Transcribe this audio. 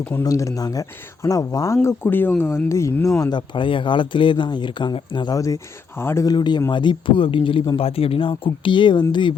கொண்டு வந்திருந்தாங்க. ஆனால் வாங்கக்கூடியவங்க வந்து இன்னும் அந்த பழைய காலத்திலே தான் இருக்காங்க. அதாவது ஆடுகளுடைய மதிப்பு அப்படின்னு சொல்லி இப்போ பார்த்திங்க அப்படின்னா, குட்டியே வந்து.